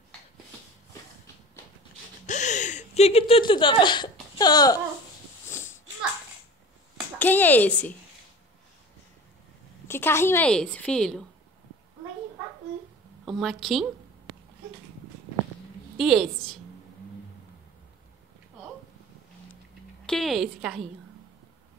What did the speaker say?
Que que tu tá falando? Quem é esse? Que carrinho é esse, filho? Um maquim? E esse? Quem é esse carrinho?